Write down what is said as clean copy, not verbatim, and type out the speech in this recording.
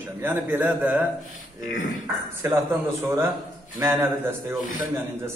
Yəni belə də silahdan da sonra mənəvi dəstək olmuşam. Yəni.